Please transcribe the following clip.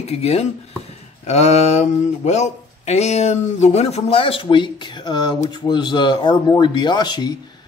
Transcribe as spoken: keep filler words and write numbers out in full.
Again. Um, well, and the winner from last week, uh, which was uh, R. Moribayashi.